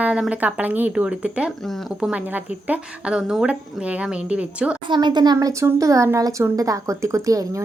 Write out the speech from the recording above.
നമ്മൾ കപ്പളങ്ങ ഇട്ട് കൊടുത്തിട്ട് ഉപ്പും മഞ്ഞളൊക്കെ ഇട്ട് അതൊന്നുകൂടെ വേകാൻ വേണ്ടി വെച്ചു. ആ സമയത്ത് നമ്മൾ ചുണ്ട് തോരനുള്ള ചുണ്ട് കൊത്തി കൊത്തി അരിഞ്ഞു.